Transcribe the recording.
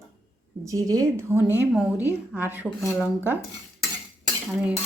জিরে, ধনে, মৌরি আর শুকনো লঙ্কা আমি।